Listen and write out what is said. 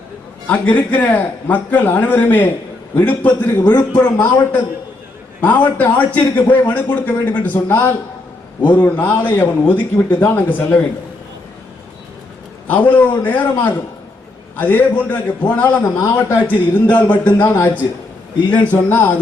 அங்க இருக்கிற மக்கள் அனைவருமே விழுப்புரம் மாவட்ட ஆட்சியருக்கு போய் மனு கொடுக்க வேண்டும் என்று சொன்னால் ஒரு நாளை அவன் ஒதுக்கிவிட்டு தான் அங்கு செல்ல வேண்டும். அவ்வளவு நேரமாகும். அதே போன்று அங்கே போனால் அந்த மாவட்ட ஆட்சியர் இருந்தால் மட்டும்தான் ஆட்சி, இல்லைன்னு சொன்னா அது.